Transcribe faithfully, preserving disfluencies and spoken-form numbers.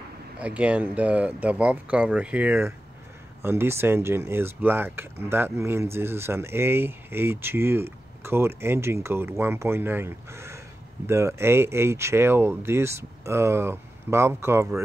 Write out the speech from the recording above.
Again, the, the valve cover here on this engine is black. That means this is an A H U code, engine code one point nine. The A H L, this uh, valve cover.